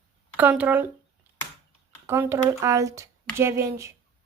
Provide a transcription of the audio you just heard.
Ctrl Alt 9.